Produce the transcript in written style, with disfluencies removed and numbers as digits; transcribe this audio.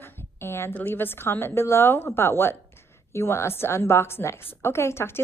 And leave us a comment below about what you want us to unbox next. Okay, talk to you.